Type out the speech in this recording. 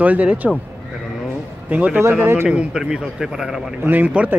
Todo el derecho. Pero no. Tengo todo el derecho. Ningún permiso a usted para grabar. No importa.